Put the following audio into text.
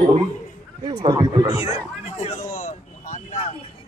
উনি।